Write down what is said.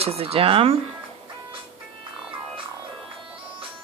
Çizeceğim.